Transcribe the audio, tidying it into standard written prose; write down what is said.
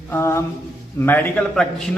Medical practitioner.